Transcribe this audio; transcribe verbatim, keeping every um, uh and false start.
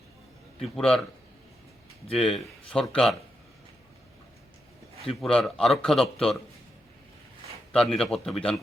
ত্রিপুরার যে সরকার, ত্রিপুরার আরক্ষা দপ্তর তার নিরাপত্তা বিধান।